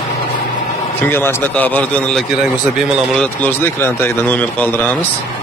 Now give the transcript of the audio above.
Kimga mana shunaqa оборудования lar kerak bo'lsa, bemalol murojaat qilaverasizlar, ekran tagida nomer qoldiramiz.